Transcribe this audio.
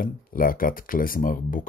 להקת קלזמר.